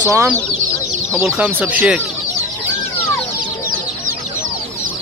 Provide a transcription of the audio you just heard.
حصان أبو الخمسة بشيكل.